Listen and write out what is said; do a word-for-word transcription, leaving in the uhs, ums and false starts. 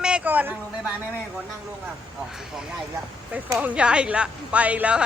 แม่ก่อน นั่งลงบ๊ายบายแม่แม่ก่อนนั่งลงอ่ะออกไปฟ้องย่าอีกแล้ว ไปฟ้องยายอีกแล้วไปอีกแล้วค่ะ